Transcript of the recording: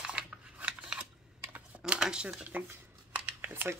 Oh, actually, I think it's like